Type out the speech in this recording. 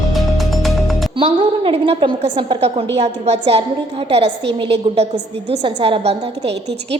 ಮಂಗಳೂರು ನಡುವಿನ ಪ್ರಮುಖ ಸಂಪರ್ಕ ಕೊಂಡಿಯಾಗಿರುವ ಚಾರ್ಮಾಡಿ ಘಾಟ ರಸ್ತೆಯ ಮೇಲೆ ಗುಡ್ಡ ಕುಸಿದಿದ್ದು ಸಂಚಾರ ಬಂದ್ ಆಗಿದೆ. ಇತ್ತೀಚೆಗೆ.